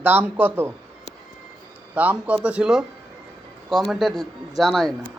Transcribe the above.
দাম কত? দাম কত ছিল কমেন্টে জানাই না।